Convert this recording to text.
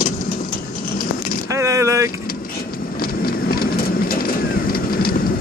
Hello, Luke.